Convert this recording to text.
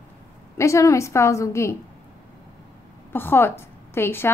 יש לנו מספר זוגי פחות 9.